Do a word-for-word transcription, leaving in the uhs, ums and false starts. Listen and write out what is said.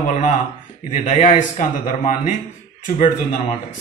వలన ఇది డయాయస్కాంత ధర్మాన్ని చూపెడుతుందన్నమాట.